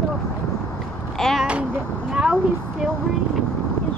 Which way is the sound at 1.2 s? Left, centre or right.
Centre.